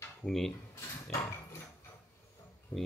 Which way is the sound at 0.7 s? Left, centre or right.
Left.